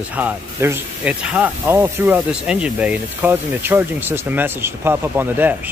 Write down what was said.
Is hot. It's hot all throughout this engine bay, and it's causing the charging system message to pop up on the dash.